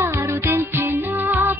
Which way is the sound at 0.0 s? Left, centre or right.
Right.